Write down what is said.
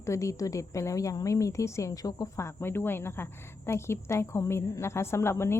ตัวดีตัวเด็ดไปแล้วยังไม่มีที่เสี่ยงโชคก็ฝากไว้ด้วยนะคะ ใต้คลิปใต้คอมเมนต์นะคะสำหรับวันนี้